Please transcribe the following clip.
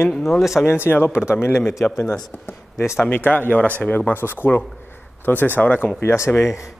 No les había enseñado, pero también le metí apenas de esta mica y ahora se ve más oscuro. Entonces ahora como que ya se ve.